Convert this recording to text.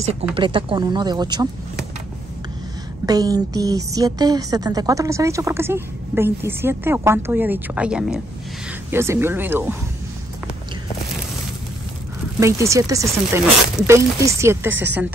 Se completa con uno de 8. 27.74 les he dicho, creo que sí. 27 o cuánto había dicho. Ay, ya se me olvidó. 27.69. 27.69.